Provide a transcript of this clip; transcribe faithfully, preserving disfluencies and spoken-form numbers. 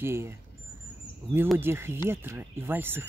В мелодиях ветра и вальсах.